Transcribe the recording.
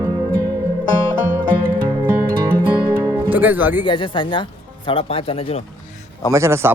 તો ગાઈઝ, વાગી ગયા છે સાંજના 5:30 અને જો અમે છે ને.